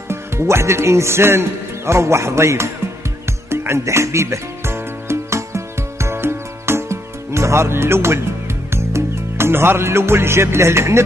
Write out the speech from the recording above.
واحد الإنسان روح ضيف عند حبيبه. النهار الأول جاب له العنب.